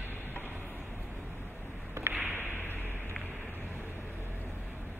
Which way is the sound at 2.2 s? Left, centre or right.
Right.